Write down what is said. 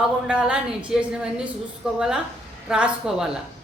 బాగుండాలా, నేను చేసినవన్నీ చూసుకోవాలా, రాసుకోవాలా.